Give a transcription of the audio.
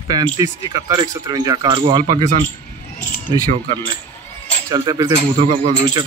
3571153, cargo all Pakistan. ये show कर लें। चलते फिरते कबूतरों का आपका व्यू चेक।